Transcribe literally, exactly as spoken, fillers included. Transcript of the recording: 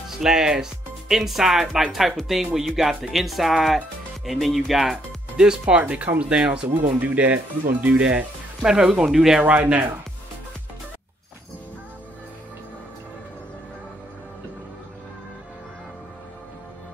slash inside like type of thing where you got the inside and then you got this part that comes down. So we're gonna do that. We're gonna do that. Matter of fact, we're gonna do that right now.